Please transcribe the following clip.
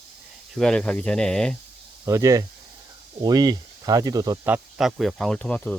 휴가를 가기 전에 어제 오이 가지도 더 땄고요. 방울토마토도.